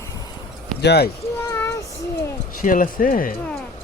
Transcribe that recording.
যাই। শিয়াল আছে? হ্যাঁ।